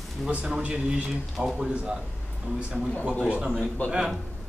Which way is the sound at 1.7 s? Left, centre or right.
Right.